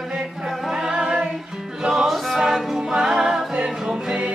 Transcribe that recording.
לא סגומה.